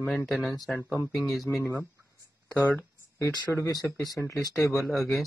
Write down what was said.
Maintenance and pumping is minimum. Third, it should be sufficiently stable against